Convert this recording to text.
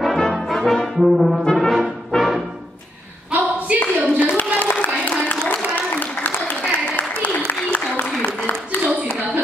好，谢谢我们成功高中管乐团铜管五重奏所带来的第一首曲子，这首曲子。